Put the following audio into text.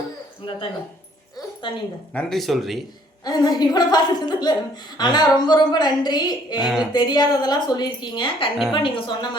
இந்த தண்ணி தண்ணி இந்த. நன்றி சொல்றி. நான் இவனை பார்த்தது இல்லை. ஆனா ரொம்ப ரொம்ப நன்றி. எங்களுக்கு தெரியாததெல்லாம் சொல்லியிருக்கீங்க. கண்டிப்பா நீங்க சொன்ன.